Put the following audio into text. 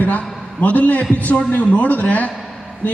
ಮೊದಲನೇ ಎಪಿಸೋಡ್ ನೀವು ನೋಡಿದ್ರೆ.